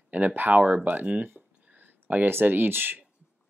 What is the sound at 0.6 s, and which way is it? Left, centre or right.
Speech, right.